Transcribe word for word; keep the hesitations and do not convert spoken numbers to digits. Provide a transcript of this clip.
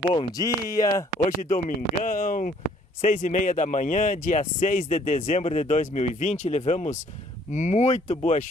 Bom dia, hoje domingão, seis e meia da manhã, dia seis de dezembro de dois mil e vinte, levamos muito boa